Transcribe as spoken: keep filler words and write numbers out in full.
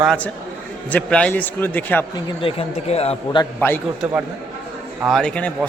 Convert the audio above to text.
আছে, যে প্রাইস লিস্টগুলো দেখে আপনি কিন্তু এখান থেকে প্রোডাক্ট বাই করতে পারবেন। আর এখানে।